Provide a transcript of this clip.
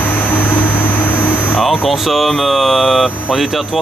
Alors on consomme, on était à